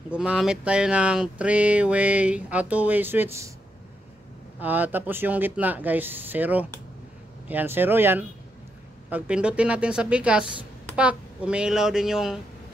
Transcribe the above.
Gumamit tayo ng 3-way, 2-way switch. Tapos yung gitna guys, 0. Yan, 0 yan. Pag pindutin natin sa pikas, pak, umiilaw din yung